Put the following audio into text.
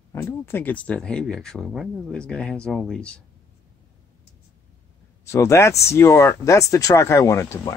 I don't think it's that heavy actually. Why does this guy has all these? So that's the truck I wanted to buy.